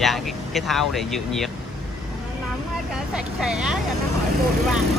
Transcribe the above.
Dạ, cái thau để giữ nhiệt. Nó nóng cho sạch sẽ cho nó khỏi bụi bặm.